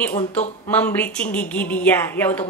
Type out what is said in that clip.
Untuk membleaching gigi dia ya, untuk